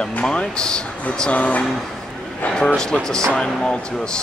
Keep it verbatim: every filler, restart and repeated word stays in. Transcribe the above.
Mics. Let's um first let's assign them all to a